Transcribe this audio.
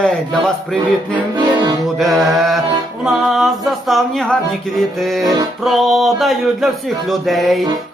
Для вас привітним він буде. В нас заставні гарні квіти продають для всіх людей.